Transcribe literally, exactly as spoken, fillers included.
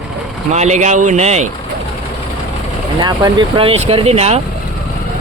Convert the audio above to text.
मालेगाव नाही आणि आपण बी प्रवेश कर ना.